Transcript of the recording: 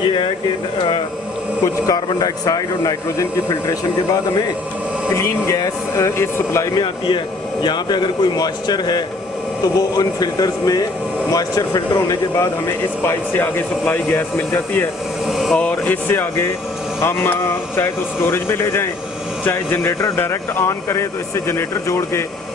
ये है कि कुछ कार्बन डाइऑक्साइड और नाइट्रोजन की फिल्ट्रेशन के बाद हमें क्लीन गैस इस सप्लाई में आती है। यहाँ पे अगर कोई मॉइस्चर है तो वो उन फिल्टर्स में मॉइस्चर फिल्टर होने के बाद हमें इस पाइप से आगे सप्लाई गैस मिल जाती है और इससे आगे हम चाहे तो स्टोरेज में ले जाएं, चाहे generator direct on करें तो इससे जनरेटर जोड़ के।